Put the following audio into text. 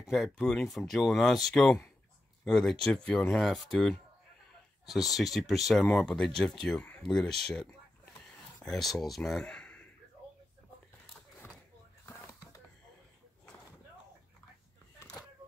Pat Pudding from Joel and Osco. Look, they jiffed you in half, dude. It says 60% more, but they jiffed you. Look at this shit. Assholes, man.